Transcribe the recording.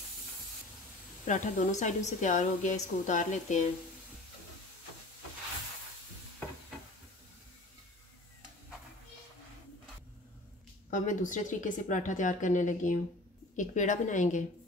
पराठा दोनों साइडों से तैयार हो गया, इसको उतार लेते हैं। अब मैं दूसरे तरीके से पराठा तैयार करने लगी हूँ। एक पेड़ा बनाएंगे।